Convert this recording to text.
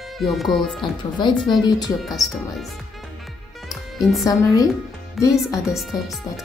your goals and provides value to your customers. In summary, these are the steps that